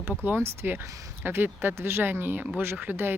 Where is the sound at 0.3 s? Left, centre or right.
Right.